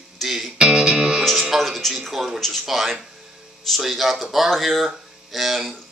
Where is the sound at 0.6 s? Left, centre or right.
Centre.